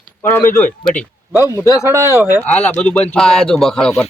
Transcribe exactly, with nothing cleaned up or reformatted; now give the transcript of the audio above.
પણ અમે જોઈ બટી. બહુ મુઢે સડાયો હે. હાલ આ બધું બંધ થયું. આ તો બખાડો કર.